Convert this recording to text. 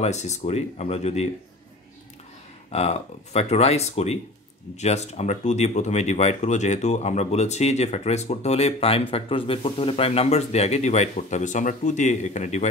Analysis করি, আমরা যদি ফ্যাক্টরাইজ করি, জাস্ট আমরা 2 দিয়ে প্রথমে ডিভাইড করবো, যেহেতু আমরা বলেছি যে ফ্যাক্টরাইজ করতে হলে প্রাইম ফ্যাক্টরস বের করতে হলে প্রাইম নাম্বারস দিয়ে আগে ডিভাইড করতে হবে। সো আমরা 2 দিয়ে এখানে ডিভাইড।